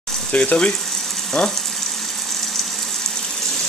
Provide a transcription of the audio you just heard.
Take a tubby? Huh?